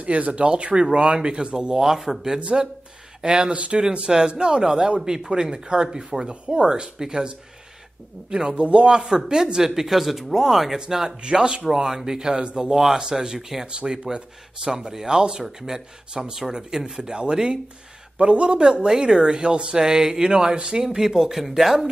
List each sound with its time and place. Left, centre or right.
0.0 s speech: right
1.8 s speech: centre
13.7 s speech: right
20.8 s speech: centre